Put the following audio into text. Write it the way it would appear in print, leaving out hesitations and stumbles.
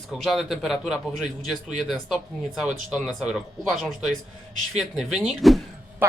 Grzane, temperatura powyżej 21 stopni, niecałe 3 tony na cały rok. Uważam, że to jest świetny wynik.